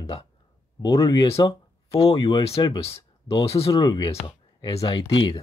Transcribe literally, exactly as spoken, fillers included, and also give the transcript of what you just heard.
뭐를 위해서? For yourselves. 너 스스로를 위해서. As I did.